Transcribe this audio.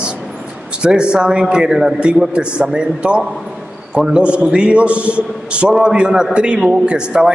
Ustedes saben que en el Antiguo Testamento, con los judíos, solo había una tribu que estaba